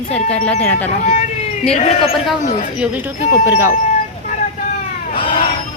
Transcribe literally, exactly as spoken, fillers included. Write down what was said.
सरकारला देण्यात आला आहे. निर्भीड कोपरगाव न्यूज, योगेश डोके, कोपरगाव.